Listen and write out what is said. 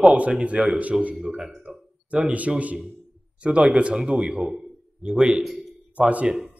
报身，你只要有修行都看得到。只要你修行修到一个程度以后，你会发现。